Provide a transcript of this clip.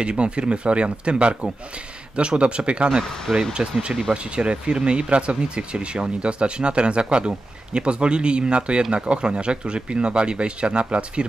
Siedzibą firmy Florian w Tymbarku. Doszło do przepychanek, w której uczestniczyli właściciele firmy i pracownicy. Chcieli się oni dostać na teren zakładu. Nie pozwolili im na to jednak ochroniarze, którzy pilnowali wejścia na plac firmy.